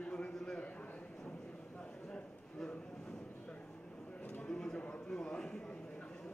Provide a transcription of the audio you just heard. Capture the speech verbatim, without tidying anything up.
మందులు మంచిగా వాడుతున్నావా?